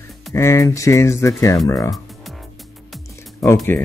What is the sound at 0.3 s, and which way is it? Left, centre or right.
Speech, centre.